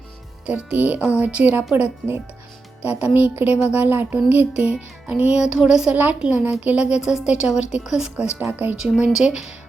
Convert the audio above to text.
तर ती चिरा पडत नाहीत. तर आता मी इकडे बघा लाटून घेते आणि थोडंसं लाटलं ना की लगेचच त्याच्यावरती खसखस टाकायची, म्हणजे.